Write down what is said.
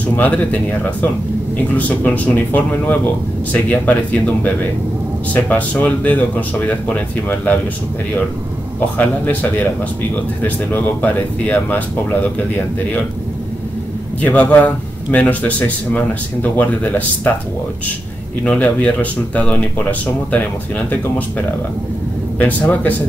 Su madre tenía razón, incluso con su uniforme nuevo seguía pareciendo un bebé. Se pasó el dedo con suavidad por encima del labio superior. Ojalá le saliera más bigote, desde luego parecía más poblado que el día anterior. Llevaba menos de 6 semanas siendo guardia de la Stadtwatch y no le había resultado ni por asomo tan emocionante como esperaba. Pensaba que se